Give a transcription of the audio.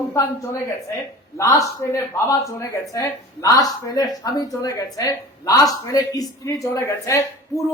সন্তান চলে গেছে, লাশ পেলে বাবা চলে গেছে, লাশ পেলে স্বামী চলে গেছে, লাশ পেলে স্ত্রী চলে গেছে, পুরো।